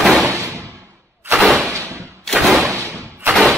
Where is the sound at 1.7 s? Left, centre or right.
Right.